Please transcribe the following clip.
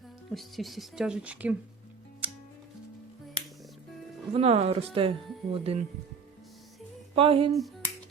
Ось ці всі стяжечки. Вона росте в один пагін.